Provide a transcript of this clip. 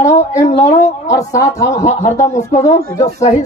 लड़ो, एम लड़ो और साथ हम हरदम उसको दो जो सही।